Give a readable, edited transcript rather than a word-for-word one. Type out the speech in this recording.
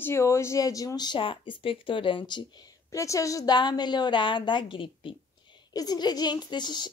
De hoje é de um chá expectorante para te ajudar a melhorar da gripe. E os ingredientes deste